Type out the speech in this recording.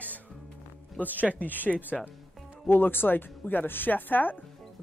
Let's check these shapes out. Well, looks like we got a chef hat.